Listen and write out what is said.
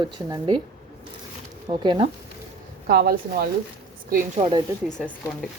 వచ్చిందండి. ఓకేనా? కావాల్సిన వాళ్ళు స్క్రీన్ షాట్ అయితే తీసేసుకోండి.